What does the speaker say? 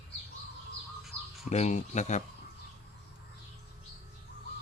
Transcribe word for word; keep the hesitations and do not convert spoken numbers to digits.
หนึ่งนะครับ